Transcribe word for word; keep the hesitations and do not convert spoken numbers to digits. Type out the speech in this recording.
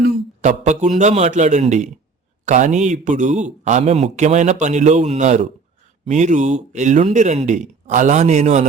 తప్పకుండా మాట్లాడండి. కానీ ఇప్పుడు ఆమె ముఖ్యమైన పనిలో ఉన్నారు. మీరు ఎల్లుండి రండి. అలా నేను.